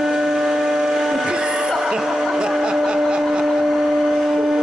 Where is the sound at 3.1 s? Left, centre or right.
Centre.